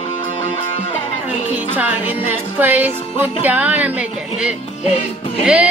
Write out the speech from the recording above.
Keep time in this place, we're gonna make a hit, hit, hit.